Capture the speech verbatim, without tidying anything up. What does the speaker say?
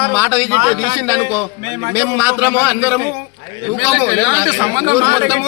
మాట తీసి తీసిండు అనుకో, మేము మాత్రము అందరము ఊకోము. ఎలాంటి సంబంధం ఊరు మొత్తము.